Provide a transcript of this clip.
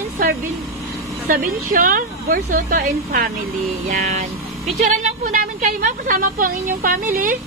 Sabincio Borsoto and family. Yan. Picturean lang po namin kayo, ma'am, kasama po ang inyong family.